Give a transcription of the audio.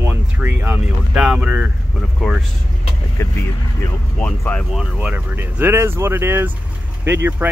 13 on the odometer, but of course it could be, you know, 151 or whatever it is. It is what it is. Bid your price.